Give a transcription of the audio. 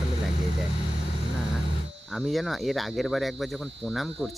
লাগিয়ে দেয় না। আমি যেন এর আগের বারে একবার যখন প্রণাম করছি।